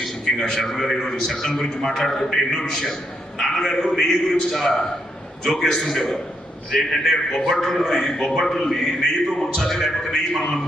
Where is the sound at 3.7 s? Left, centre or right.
Centre.